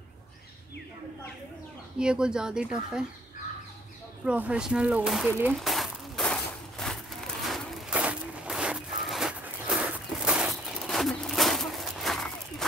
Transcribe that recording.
ये कुछ ज़्यादा ही टफ है प्रोफेशनल लोगों के लिए।